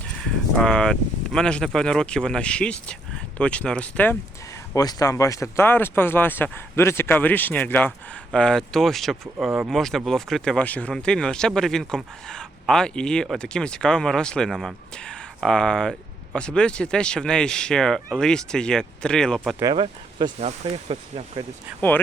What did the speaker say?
У мене вже, напевно, років вона 6, точно росте. Ось там, бачите, та розповзлася. Дуже цікаве рішення для того, щоб можна було вкрити ваші ґрунти не лише барвінком, а і такими цікавими рослинами. Особливість те, що в неї ще листя є три лопатеве. Хтось нявкає, хтось нявкає десь. О,